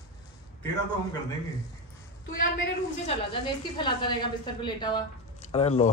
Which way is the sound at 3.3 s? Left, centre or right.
Centre.